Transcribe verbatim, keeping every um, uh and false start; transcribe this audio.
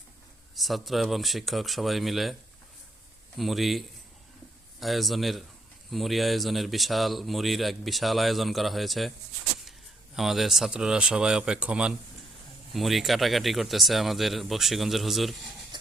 ছাত্র এবং শিক্ষক সবাই মিলে মুড়ি আয়োজনের মুড়ি আয়োজনের বিশাল মুড়ির এক বিশাল আয়োজন করা হয়েছে। আমাদের ছাত্ররা সবাই অপেক্ষমান, মুড়ি কাটাকাটি করতেছে আমাদের বকশীগঞ্জের হুজুর।